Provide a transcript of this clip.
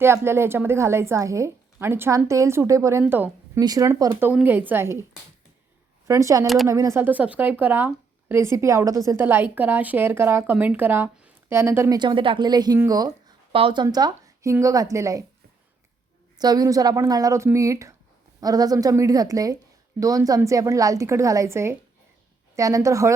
ते आपल्याला ह्याच्यामध्ये घालायचं आहे आणि छान तेल सुटेपर्यंत मिश्रण परतवून घ्यायचं आहे. फ्रेंड्स, चॅनलवर नवीन असाल तर सबस्क्राईब करा, रेसिपी आवडत असेल तर लाईक करा, शेअर करा, कमेंट करा. त्यानंतर मी याच्यामध्ये टाकलेले हिंग, पाव चमचा हिंग घातलेला आहे. चवीनुसार आपण घालणार आहोत मीठ, अर्धा चमचा मीठ घातले, 2 चमचे आपण लाल तिखट घालायचं आहे. त्यानंतर हळद.